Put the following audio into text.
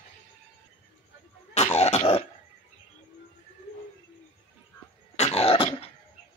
(no speech)